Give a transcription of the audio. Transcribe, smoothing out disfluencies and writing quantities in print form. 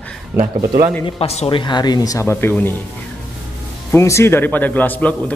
Nah, kebetulan ini pas sore hari nih sahabat PU nih. Fungsi daripada glass block untuk